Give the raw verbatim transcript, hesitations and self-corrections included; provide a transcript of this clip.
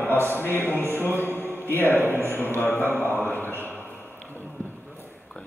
Asli unsur diğer unsurlardan ağırdır.